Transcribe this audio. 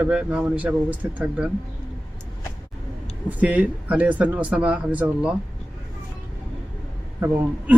মেহমান হিসেবে উপস্থিত থাকবেন মুফতি আলী হাসান ওসামা হাফিজাহুল্লাহ এবং।